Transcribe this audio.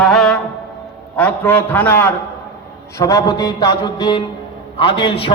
সহ অত্র থানার সভাপতি তাজউদ্দিন আদিল।